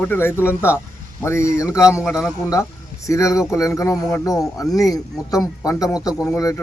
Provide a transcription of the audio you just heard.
కాబట్టి రైతులంతా మరి వెనక ముంగట అనకుండా సీరియల్గా ఒకళ్ళు వెనకనో ముంగటనో అన్నీ మొత్తం పంట మొత్తం కొనుగోలు.